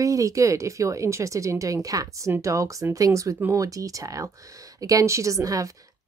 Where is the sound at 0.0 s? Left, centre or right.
Right.